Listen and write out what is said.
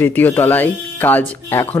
তৃতীয় তলায় কাজ এখন।